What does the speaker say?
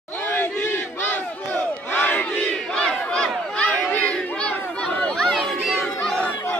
ID passport! ID passport! ID passport! ID passport!